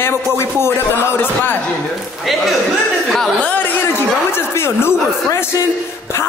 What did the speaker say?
Before we pulled up the loaded spot. I love the energy, bro. We just feel new, refreshing,